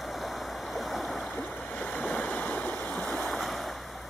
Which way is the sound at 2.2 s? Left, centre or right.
Left.